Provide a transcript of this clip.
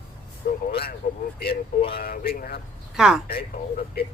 ส่วนของล่างผมเปลี่ยนตัววิ่งนะครับ ค่ะ ใช้2กับ7